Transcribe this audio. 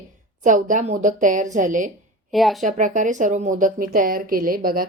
14 मोदक तयार झाले. हे अशा प्रकारे सर्व मोदक मी तयार केले. बघा.